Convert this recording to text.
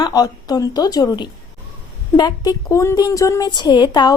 অত্যন্ত জরুরি। ব্যক্তি কোন দিন জন্মেছে তাও।